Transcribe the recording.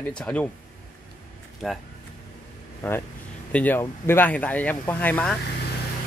Điện trở nhôm. Đây. Đấy. Thì nhiều B3 hiện tại em có hai mã.